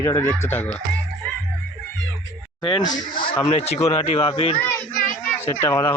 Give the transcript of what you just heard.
ভিডিওটা দেখতে থাকো। ফ্রেন্ডস, সামনে চিকনহাটি বাপির সেটটা বাঁধা।